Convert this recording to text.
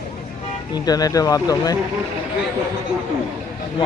ইন্টারনেটের মাধ্যমে।